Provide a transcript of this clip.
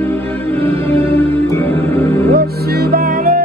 Òṣùbà.